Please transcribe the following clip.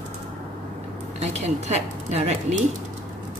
I can tap directly.